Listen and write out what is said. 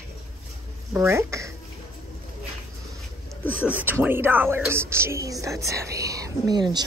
Brick. This is $20. Jeez, that's heavy. Made in China.